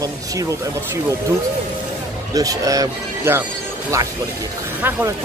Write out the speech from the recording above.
Van SeaWorld en wat SeaWorld doet. Dus ja, laat je gewoon een keer. Ga gewoon naar het